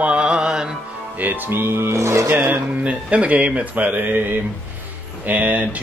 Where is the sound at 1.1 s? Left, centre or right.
Right.